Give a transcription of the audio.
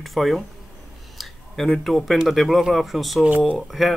For you. You need to open the developer option. So here